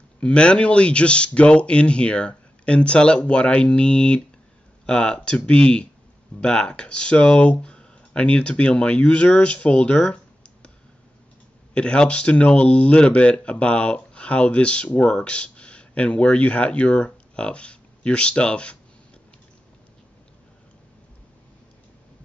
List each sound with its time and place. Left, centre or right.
0.2 s speech: left
11.7 s speech: left